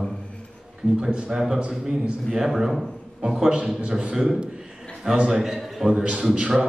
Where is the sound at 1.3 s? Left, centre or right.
Right.